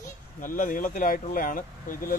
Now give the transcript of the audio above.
നല്ല നീളത്തിലായിട്ടുള്ളതാണ്. അപ്പോൾ ഇതിലെല്ലാം.